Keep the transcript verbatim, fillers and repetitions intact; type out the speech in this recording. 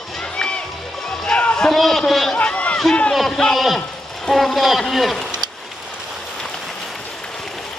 De laatste superfinale voor vandaag hier.